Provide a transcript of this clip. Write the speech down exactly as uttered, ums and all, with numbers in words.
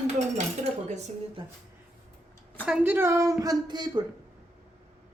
한번 만들어 보겠습니다. 참기름 한 테이블.